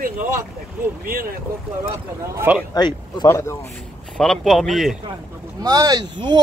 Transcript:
Nota, dormindo, é cocoroca não. Fala aí, fala pro Almir. Mais uma.